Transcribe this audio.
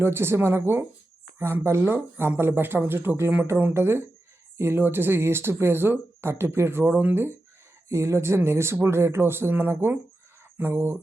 వచ్చేసి మనకు రాంపల్లిలో, Rampalli bus stop నుంచి 2 కిలోమీటర్ ఉంటుంది. ఈ ఇల్లు వచ్చేసి east face, 30 feet road ఉంది. ఈ ఇల్లు వచ్చేసి నెగోషియబుల్ రేట్లో వస్తుంది మనకు.